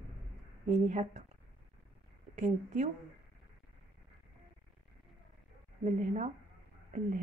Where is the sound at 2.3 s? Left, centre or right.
Right.